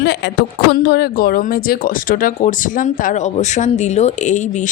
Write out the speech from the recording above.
এতক্ষণ ধরে গরমে যে কষ্টটা করছিলাম তার অবসান দিল এই।